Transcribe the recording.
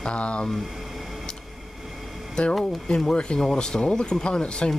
They're all in working order still. All the components seem